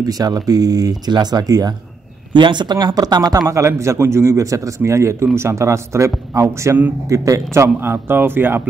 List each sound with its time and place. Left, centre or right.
0.0 s speech: right
2.3 s a man's voice: right